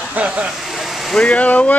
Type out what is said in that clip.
We got a